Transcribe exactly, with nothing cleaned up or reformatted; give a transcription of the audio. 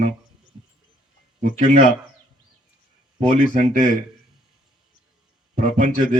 ముఖ్యంగా పోలీస్ అంటే ప్రపంచ.